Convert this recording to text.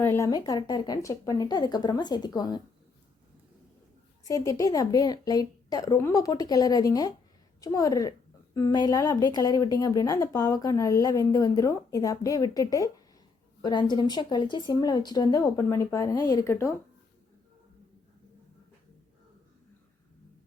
எல்லாமே கரெக்டாக இருக்கான்னு செக் பண்ணிவிட்டு அதுக்கப்புறமா சேர்த்திக்கோங்க. சேர்த்திட்டு இதை அப்படியே லைட்டாக ரொம்ப போட்டு கிளறாதீங்க. சும்மா ஒரு மேலால் அப்படியே கிளறி விட்டிங்க அப்படின்னா அந்த பாவக்காய் நல்லா வெந்து வந்துடும். இதை அப்படியே விட்டுட்டு ஒரு 5 நிமிஷம் கழித்து சிம்மில் வச்சுட்டு வந்து ஓப்பன் பண்ணி பாருங்கள். இருக்கட்டும்.